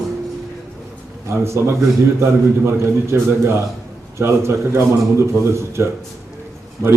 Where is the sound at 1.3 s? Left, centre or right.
Right.